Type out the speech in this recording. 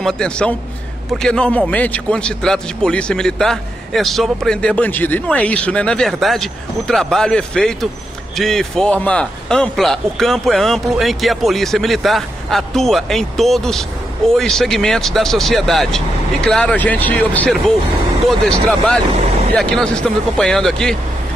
Atenção, porque normalmente quando se trata de polícia militar é só para prender bandido. E não é isso, né? Na verdade, o trabalho é feito de forma ampla, o campo é amplo em que a polícia militar atua em todos os segmentos da sociedade. E claro, a gente observou todo esse trabalho e aqui nós estamos acompanhando aqui.